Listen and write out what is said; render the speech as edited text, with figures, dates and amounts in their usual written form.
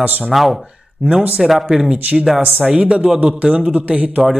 Nacional, não será permitida a saída do adotando do território.